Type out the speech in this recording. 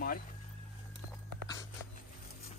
Mari.